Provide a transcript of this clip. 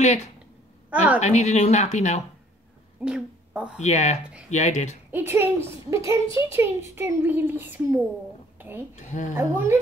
Late. I need a new nappy now. You, oh. Yeah, I did. You changed, pretend you changed in really small, okay? I wonder.